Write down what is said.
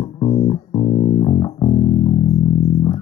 (no speech)